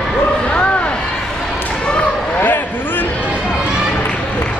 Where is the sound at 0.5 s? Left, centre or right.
Left.